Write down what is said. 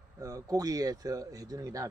고기에서 해주는 게 나을.